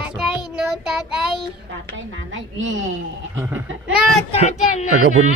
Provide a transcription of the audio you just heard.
Tatay, no tatay. Tatay, nanay. Yeah. No, tatay, nanay. Taga.